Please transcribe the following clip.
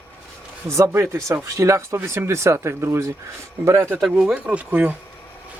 Забитися в штілях 180-х, друзі. Берете таку викруткою.